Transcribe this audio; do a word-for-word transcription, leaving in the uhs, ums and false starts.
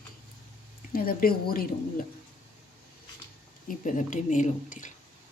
அது அப்படியே ஊறிடும் உள்ள. இப்போ இதை அப்படியே மேலே ஊற்றிடலாம்.